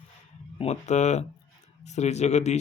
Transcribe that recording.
ಮತ್ತು ಶ್ರೀ ಜಗದೀಶ್.